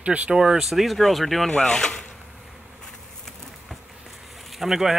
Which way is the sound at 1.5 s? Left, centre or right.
Centre.